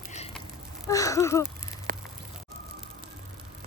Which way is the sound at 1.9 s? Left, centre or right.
Right.